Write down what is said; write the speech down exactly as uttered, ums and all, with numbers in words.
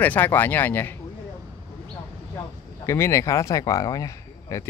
Để sai quả như này nhỉ. Cái mít này khá là sai quả các bác nhá. Để.